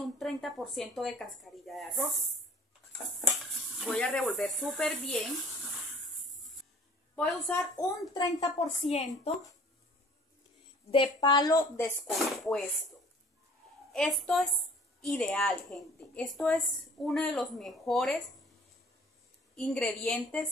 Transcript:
Un 30% de cascarilla de arroz. Voy a revolver súper bien. Voy a usar un 30% de palo descompuesto. Esto es ideal, gente. Esto es uno de los mejores ingredientes.